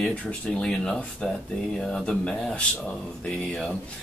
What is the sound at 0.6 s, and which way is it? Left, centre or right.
Speech, centre.